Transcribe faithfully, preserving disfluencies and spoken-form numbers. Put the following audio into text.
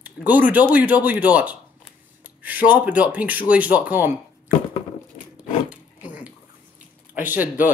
Go to w w w dot shop dot pink shoelace dot com. I said the.